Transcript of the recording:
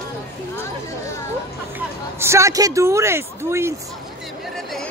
Շաքե, դու ուր ես, դու ինձ։